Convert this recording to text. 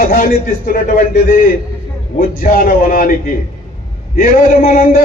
ప్రాధాన్యత ఇస్తున్నటువంటిది ఉద్యానవనానికి. ఈరోజు మనందరం.